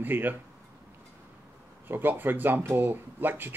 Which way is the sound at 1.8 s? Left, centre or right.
Right.